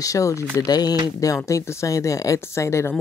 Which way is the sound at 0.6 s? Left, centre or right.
Left.